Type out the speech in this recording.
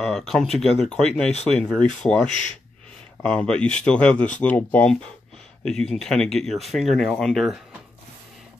come together quite nicely and very flush, but you still have this little bump that you can kind of get your fingernail under.